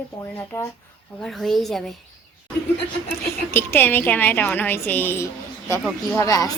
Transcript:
8:45 over হয়েই যাবে। ঠিক টাইমে ক্যামেরাটা অন হয়েছে। এই দেখো কীভাবে।